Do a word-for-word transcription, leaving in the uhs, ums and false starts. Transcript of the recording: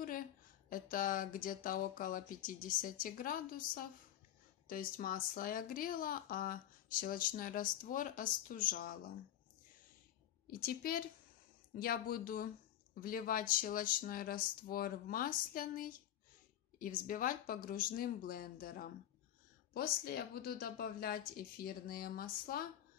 Это где-то около пятидесяти градусов. То есть масло я грела, а щелочной раствор остужала. И теперь я буду вливать щелочной раствор в масляный и взбивать погружным блендером. После я буду добавлять эфирные масла.